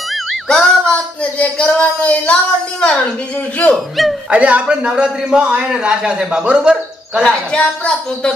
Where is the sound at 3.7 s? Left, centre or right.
Centre.